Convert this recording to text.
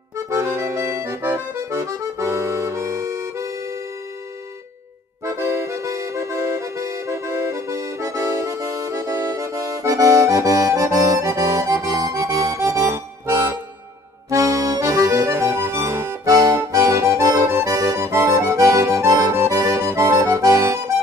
(no speech)